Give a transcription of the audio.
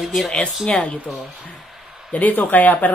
Tier S-nya gitu loh. Jadi itu kayak.